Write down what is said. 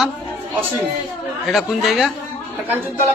অসীম। এটা কোন জায়গা? কাঞ্চনতলা।